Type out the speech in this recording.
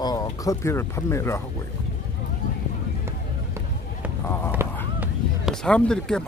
커피를 판매를 하고 있고. 아, 사람들이 꽤.